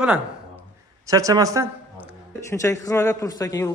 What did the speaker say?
Bilan charchamasdan shunchaki xizmatga tursa keyin.